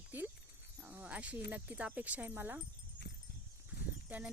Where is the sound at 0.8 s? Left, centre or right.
Right.